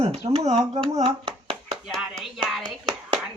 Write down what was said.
กำมือออก กำมือออก อย่าเด้ อย่าเด้